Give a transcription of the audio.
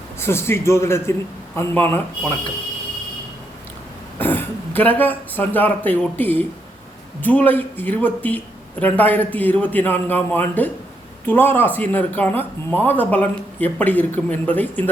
சிருஷ்டி ஜோதிடத்தின் அன்பான வணக்கம். கிரக சஞ்சாரத்தை ஒட்டி ஜூலை 20, 2024ஆம் ஆண்டு துலா ராசியினருக்கான மாத பலன் எப்படி இருக்கும் என்பதை இந்த